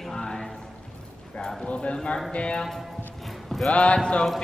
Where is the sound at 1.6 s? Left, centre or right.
Left.